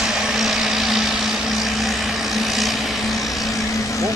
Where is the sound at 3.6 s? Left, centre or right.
Left.